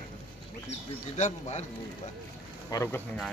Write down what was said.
Kita pemain, Pak. Baru ke setengah.